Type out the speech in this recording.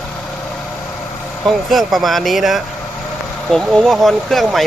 ห้องเครื่องประมาณนี้นะ ผม overhaul เครื่องใหม่